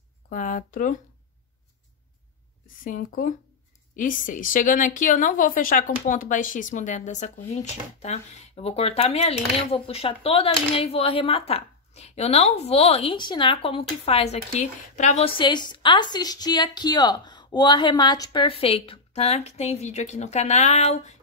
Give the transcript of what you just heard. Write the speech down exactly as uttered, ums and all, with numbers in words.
Quatro, cinco e seis. Chegando aqui, eu não vou fechar com ponto baixíssimo dentro dessa correntinha, tá? Eu vou cortar minha linha, vou puxar toda a linha e vou arrematar. Eu não vou ensinar como que faz aqui pra vocês assistir aqui, ó, o arremate perfeito, tá? Que tem vídeo aqui no canal.